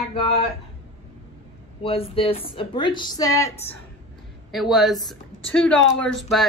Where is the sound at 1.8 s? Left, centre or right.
Left.